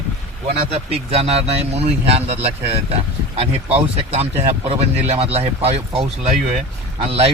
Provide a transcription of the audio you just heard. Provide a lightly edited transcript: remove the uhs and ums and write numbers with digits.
कोणाचं पीक जाणार नाही म्हणून ह्या अंदाज लक्षात यायचा. आणि हे पाऊस एक तर आमच्या ह्या परभणी जिल्ह्यामधला हे पाऊस लाईव्ह आहे आणि लाईव्ह.